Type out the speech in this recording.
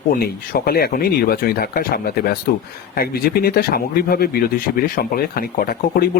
নেই। সকালে এখনই নির্বাচনী ধাক্কা সামলাতে ব্যস্ত। এক বিজেপি নেতা সামগ্রিকভাবে বিরোধী শিবিরের সম্পর্কে খানিক কটাক্ষ করেই।